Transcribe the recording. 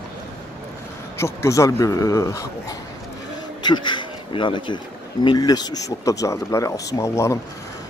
Çox gözəl bir Türk, yəni ki, milli üslubda düzəldiblər. Osmanlıların.